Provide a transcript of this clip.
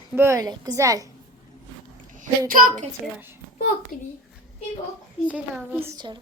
Böyle güzel. Bir görüntü Çok kötü. var. Bok gibi. Bir bok. Senin ağzına sıçarım.